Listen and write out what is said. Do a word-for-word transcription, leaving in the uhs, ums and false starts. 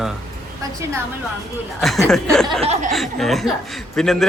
പക്ഷെ നമ്മൾ വാങ്ങൂല. പിന്നെ എന്തിനാ?